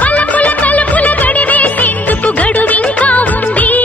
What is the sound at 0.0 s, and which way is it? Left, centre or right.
Music of bollywood, left.